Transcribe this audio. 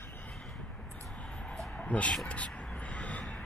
Mas foda-se.